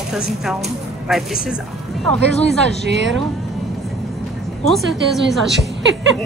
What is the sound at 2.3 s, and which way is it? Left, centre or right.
Speech, left.